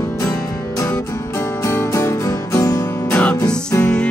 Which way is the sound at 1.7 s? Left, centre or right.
Left.